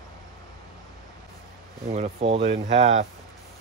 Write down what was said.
I'm going to fold it in half.